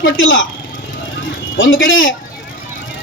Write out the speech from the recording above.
ಕೊಟ್ಟಿಲ್ಲ. ಒಂದು ಕಡೆ.